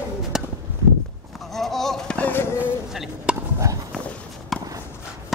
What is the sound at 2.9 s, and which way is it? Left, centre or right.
Chop, centre.